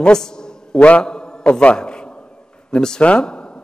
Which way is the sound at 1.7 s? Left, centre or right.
Left.